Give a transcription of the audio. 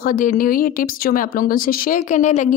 बहुत देर नहीं हुई। ये टिप्स जो मैं आप लोगों से शेयर करने लगी।